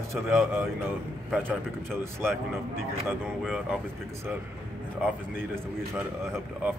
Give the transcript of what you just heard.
Each other out, you know, try to pick up each other's slack. You know, if the defense not doing well, the offense pick us up. If the offense need us, then we try to help the offense.